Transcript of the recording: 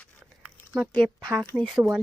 มาเก็บผักในสวน